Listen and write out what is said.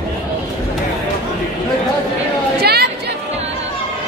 Jab, jab.